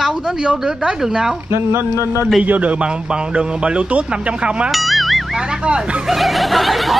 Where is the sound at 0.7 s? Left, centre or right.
Centre.